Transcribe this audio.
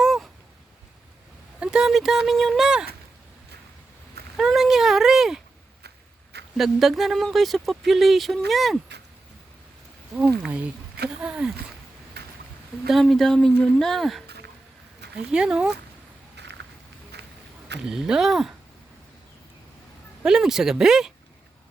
Ang dami-dami nyo na. Ano nangyari? Dagdag na naman kayo sa population niyan. Oh my God. Ang dami-dami nyo na. Ayan oh. Ala. Malamig sa gabi.